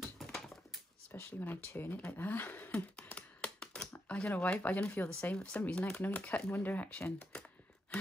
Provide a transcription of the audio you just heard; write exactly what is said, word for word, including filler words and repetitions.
Especially when I turn it like that. I don't know why, but I don't feel the same. But for some reason I can only cut in one direction.